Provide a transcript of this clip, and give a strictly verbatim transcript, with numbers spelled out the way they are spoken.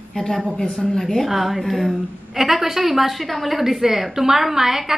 এটা প্ৰফেশ্যন লাগে। অ, সেইটোৱে। এটা কুৱেশ্যন হিমাশ্ৰী তামুলে সুধিছে, তোমাৰ মায়ে কাক।